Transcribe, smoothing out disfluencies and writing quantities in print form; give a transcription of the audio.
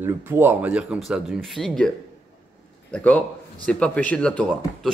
Le poids, on va dire comme ça, d'une figue, d'accord, c'est pas péché de la Torah.